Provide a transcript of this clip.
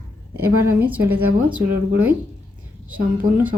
এবার আমি চলে যাব চুলোর গুঁড়োয়। সম্পূর্ণ।